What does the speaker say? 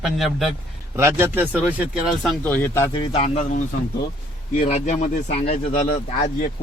पंजाब डख. राज्यातल्या सर्व शेतकऱ्याला सांगतो, हे तातडीचा अंदाज म्हणून सांगतो की राज्यामध्ये सांगायचं झालं तर आज एक.